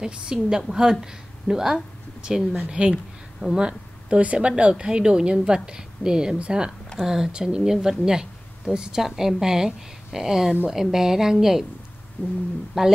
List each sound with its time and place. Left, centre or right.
0.0 s speech: centre
2.9 s a sound: centre
3.5 s a woman's voice: centre
12.2 s speech: left
12.7 s speech: centre